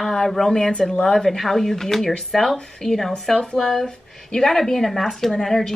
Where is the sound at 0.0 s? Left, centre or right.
Centre.